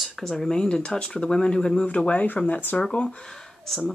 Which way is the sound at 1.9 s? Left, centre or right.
Left.